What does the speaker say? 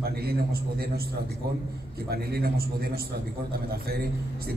Πανελλήνια Ομοσπονδία Ένωσης Στρατιωτικών και η Πανελλήνια Ομοσπονδία Ένωσης Στρατιωτικών τα μεταφέρει στην